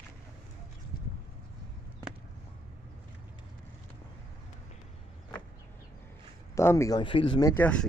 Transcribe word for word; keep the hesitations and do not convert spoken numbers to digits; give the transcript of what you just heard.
Tá, amigão, infelizmente é assim.